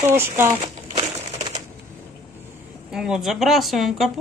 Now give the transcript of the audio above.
Картошка. Вот, забрасываем капусту.